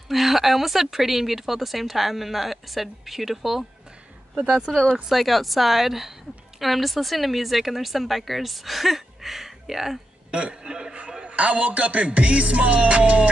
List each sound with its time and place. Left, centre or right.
0.1 s speech: centre
5.0 s speech: centre
10.3 s speech: right
11.0 s music: right